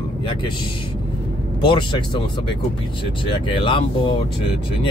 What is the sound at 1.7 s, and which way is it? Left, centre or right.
Speech, centre.